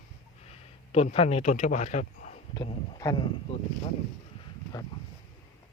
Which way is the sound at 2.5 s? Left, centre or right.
Centre.